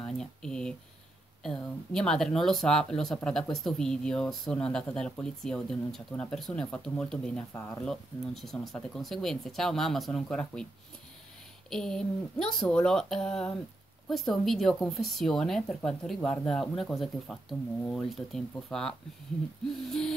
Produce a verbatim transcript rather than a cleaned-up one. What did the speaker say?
E eh, mia madre non lo sa, lo saprà da questo video. Sono andata dalla polizia, ho denunciato una persona e ho fatto molto bene a farlo, non ci sono state conseguenze. Ciao mamma, sono ancora qui. E non solo, eh, questo è un video confessione per quanto riguarda una cosa che ho fatto molto tempo fa.